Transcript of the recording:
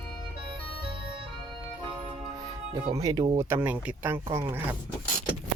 เดี๋ยวผมให้ดูตำแหน่งติดตั้งกล้องนะครับ